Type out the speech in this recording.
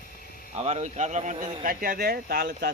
আবার ওই কাতলা মাছ যদি কাটিয়া দেয় তাহলে।